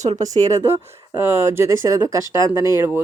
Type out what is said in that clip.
ಸ್ವಲ್ಪ ಸೇರೋದು, ಜೊತೆ ಸೇರೋದು ಕಷ್ಟ ಅಂತಲೇ ಹೇಳ್ಬೋದು.